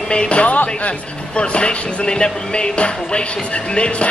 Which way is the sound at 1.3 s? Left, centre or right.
Left.